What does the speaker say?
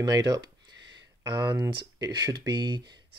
Made up, and it should be